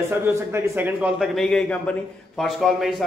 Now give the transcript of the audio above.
ऐसा भी हो सकता है कि सेकंड कॉल तक नहीं गई company, first call में ही।